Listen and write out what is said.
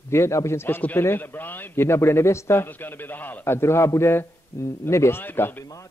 Dvě náboženské skupiny, jedna bude nevěsta a druhá bude nevěstka.